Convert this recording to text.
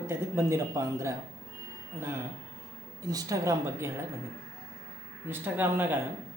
ಎದಕ್ಕೆ ಬಂದಿನಪ್ಪ ಅಂದ್ರೆ, ನಾ ಇನ್ಸ್ಟಾಗ್ರಾಮ್ ಬಗ್ಗೆ ಹೇಳಕ್ಕೆ ಬಂದೀನಿ. ಇನ್ಸ್ಟಾಗ್ರಾಮ್ನಾಗ.